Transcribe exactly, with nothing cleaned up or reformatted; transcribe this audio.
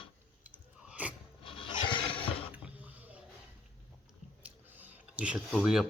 Dzisiaj spróbuję.